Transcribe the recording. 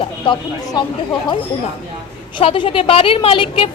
তখনই সন্দেহ হয় ওনার। সাথে সাথে বাড়ির মালিককে।